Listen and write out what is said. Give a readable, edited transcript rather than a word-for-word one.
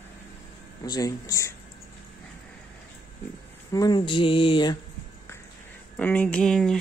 Gente, bom dia, amiguinha.